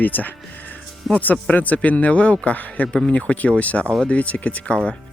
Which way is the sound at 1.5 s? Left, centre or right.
Left.